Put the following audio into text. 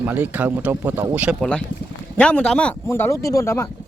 Mam li khaws mus rau puag tom ub saib puas laib. Nyab mus nrad mas, mus nram lub twj dua nrad mas.